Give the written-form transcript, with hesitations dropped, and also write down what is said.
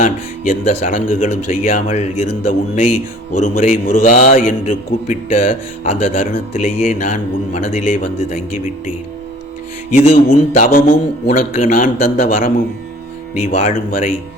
எந்த சடங்குகளும் செய்யாமல் இருந்த உன்னை ஒரு முறை முருகா என்று கூப்பிட்ட அந்த தருணத்திலேயே நான் உன் மனதிலே வந்து தங்கிவிட்டேன். இது உன் தவமும் உனக்கு நான் தந்த வரமும். நீ வாழும் வரை.